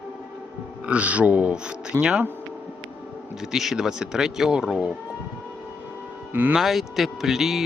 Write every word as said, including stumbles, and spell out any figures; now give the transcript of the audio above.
Жовтня дві тисячі двадцять третього року. Найтепліший.